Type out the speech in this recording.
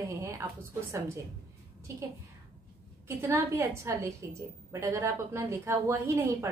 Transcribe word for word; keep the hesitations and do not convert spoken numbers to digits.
रहे हैं आप उसको समझें, ठीक है। कितना भी अच्छा लिख लीजिए, बट अगर आप अपना लिखा हुआ ही नहीं पढ़।